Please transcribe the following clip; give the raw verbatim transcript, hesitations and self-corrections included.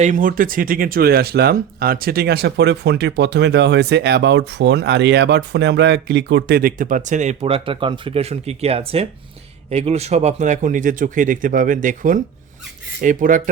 এই মুহূর্তে সেটিংয়ে চলে আসলাম। আর সেটিং আসার পরে ফোনটির প্রথমে দেওয়া হয়েছে অ্যাবাউট ফোন। আর এই অ্যাবাউট ফোনে আমরা ক্লিক করতে দেখতে পাচ্ছেন এই প্রোডাক্টটার কনফিগারেশন কী কী আছে, এগুলো সব আপনারা এখন নিজের চোখেই দেখতে পাবেন। দেখুন, এই প্রোডাক্টটা।